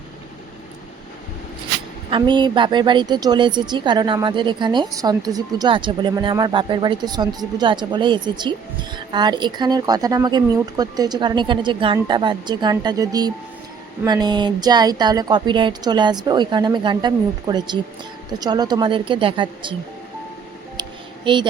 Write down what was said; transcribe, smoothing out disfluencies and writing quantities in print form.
আমি বাপের বাড়িতে চলে এসেছি, কারণ আমাদের এখানে সন্তোষী পুজো আছে বলে, মানে আমার বাপের বাড়িতে সন্তোষী পুজো আছে বলেই এসেছি। আর এখানের কথাটা আমাকে মিউট করতে হয়েছে, কারণ এখানে যে গানটা বাজছে, গানটা যদি মানে যাই তাহলে কপিরাইট চলে আসবে, ওই কারণে আমি গানটা মিউট করেছি। তো চলো তোমাদেরকে দেখাচ্ছি। এই।